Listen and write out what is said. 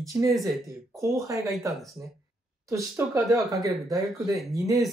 1年生っていう後輩がいたんですね。年とかでは関係なく、大学で2年